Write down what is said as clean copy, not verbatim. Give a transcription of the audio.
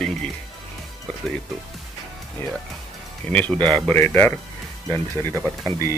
Tinggi seperti itu ya. Ini sudah beredar dan bisa didapatkan di